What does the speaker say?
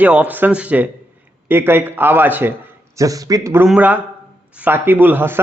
જે ઓપ્શન્સ છે એ કંઈક આવા છે: જસપ્રીત બુમરાહ, સાકિબુલ હસન.